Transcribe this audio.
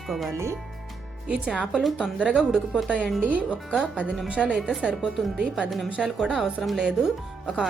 ఈ చేపలు తొందరగా ఉడికిపోతాయండి. ఒక్క 10 నిమిషాలు అయితే సరిపోతుంది. 10 నిమిషాలు కూడా అవసరం లేదు. ఒక